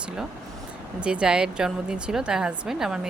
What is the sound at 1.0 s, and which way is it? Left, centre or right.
A woman's voice, centre.